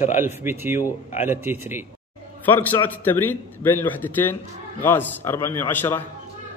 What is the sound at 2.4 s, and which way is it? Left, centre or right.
A man's voice, centre.